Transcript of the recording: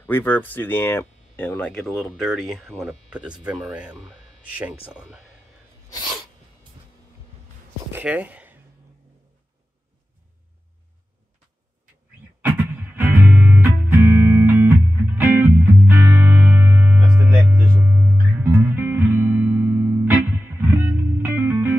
Reverb through the amp, and when I get a little dirty, I'm gonna put this Vemuram shanks on. Okay. That's the neck position.